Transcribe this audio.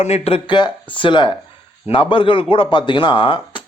பண்ணிட்டு இருக்க சில நபர்கள் கூட பார்த்தீங்கன்னா.